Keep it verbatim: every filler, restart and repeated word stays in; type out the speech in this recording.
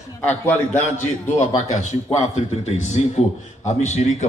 A qualidade do abacaxi, quatro e trinta e cinco, a mexerica.